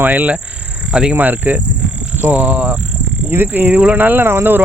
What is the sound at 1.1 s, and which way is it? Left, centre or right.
Speech, right.